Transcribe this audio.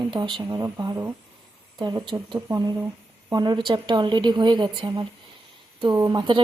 10, 11, 12, 13, 14, 15, 15 chapter already হয়ে গেছে আমার। তো মাথাটা।